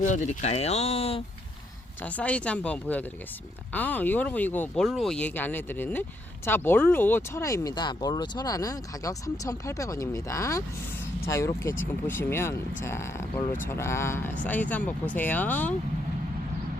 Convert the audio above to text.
보여드릴까요? 자, 사이즈 한번 보여드리겠습니다. 아, 여러분 이거 뭘로 얘기 안 해드렸네? 자, 멀로 철화입니다. 멀로 철화는 가격 3,800원입니다. 자, 요렇게 지금 보시면, 자, 멀로 철화 사이즈 한번 보세요.